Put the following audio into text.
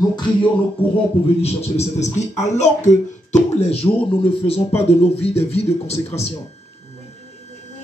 Nous crions, nous courons pour venir chercher le Saint-Esprit, alors que tous les jours, nous ne faisons pas de nos vies des vies de consécration.